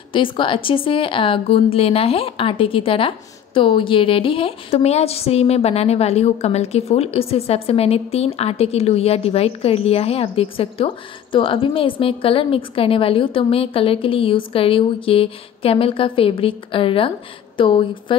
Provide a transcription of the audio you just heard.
तो इसको अच्छे से गूंद लेना है आटे की तरह। तो ये रेडी है। तो मैं आज श्री में बनाने वाली हूँ कमल के फूल। उस हिसाब से मैंने 3 आटे की लोइयाँ डिवाइड कर लिया है, आप देख सकते हो। तो अभी मैं इसमें कलर मिक्स करने वाली हूँ। तो मैं कलर के लिए यूज़ कर रही हूँ ये कैमल का फैब्रिक रंग। तो